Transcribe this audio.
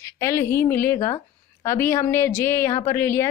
L ही मिलेगा। अभी हमने जे यहाँ पर ले लिया।